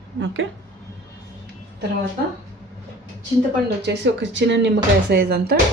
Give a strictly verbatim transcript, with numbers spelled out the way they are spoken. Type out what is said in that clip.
Okay, తర్వాత చింతపండు వచ్చేసి ఒక చిన్న నిమ్మకాయ సైజ్ అంతా.